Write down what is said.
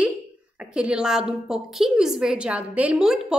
Aquele lado um pouquinho esverdeado dele, muito pouco.